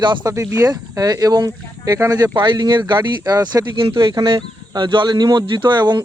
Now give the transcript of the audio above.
রাস্তাটি দিয়ে এবং এখানে যে পাইলিংয়ের গাড়ি সেটি কিন্তু এখানে জলে নিমজ্জিত এবং।